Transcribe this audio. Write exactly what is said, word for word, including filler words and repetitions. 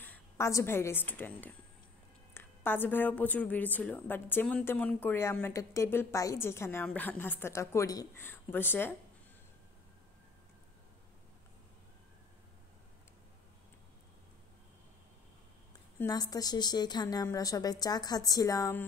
পাঁচ ভাই রেস্টুরেন্টে। পাঁচ ভাইও প্রচুর ভিড় ছিল, বাট যেমন তেমন করে আমরা একটা টেবিল পাই যেখানে আমরা নাস্তাটা করি বসে। নাস্তা শেষে এখানে আমরা সবাই চা খাচ্ছিলাম।